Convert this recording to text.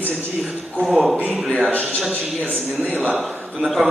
Ті, кого Біблія життя чиє змінила, то, напевно,